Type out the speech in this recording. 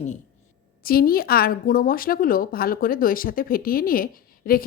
চিনি আর গুঁড়ো মশলাগুলো ভালো করে দইয়ের সাথে ফেটিয়ে নিয়ে রেখে।